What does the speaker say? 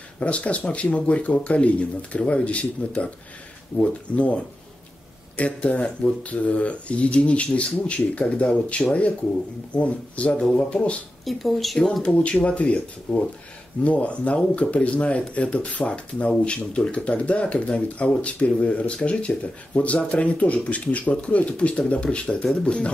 Рассказ Максима Горького «Калинин» открываю действительно так. Вот. Но это вот единичный случай, когда вот человеку он задал вопрос, и он получил ответ. Вот. Но наука признает этот факт научным только тогда, когда она говорит, а вот теперь вы расскажите это, вот завтра они тоже пусть книжку откроют и пусть тогда прочитают. Это будет